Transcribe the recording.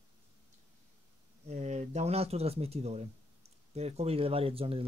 Da un altro trasmettitore per coprire le varie zone.